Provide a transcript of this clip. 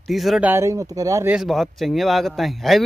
तीसरो डायरी मत कर यार, रेस बहुत चाहिए भागत है।